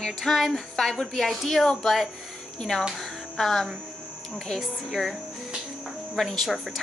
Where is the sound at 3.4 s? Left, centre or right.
Centre.